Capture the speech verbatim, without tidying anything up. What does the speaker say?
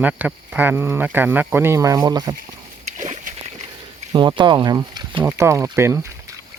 นักครับผ่านอาการนักกว่านี้มาหมดแล้วครับ งัวต้องครับงัวต้องก็เป็น